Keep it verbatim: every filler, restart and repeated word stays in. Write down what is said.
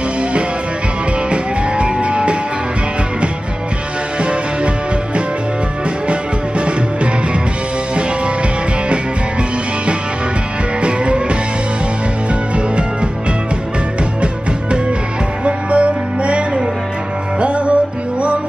I hope you